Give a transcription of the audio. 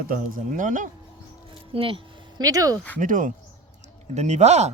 তো হচ্ছে না না। নে মিঠু। মিঠু, এটা নিবা?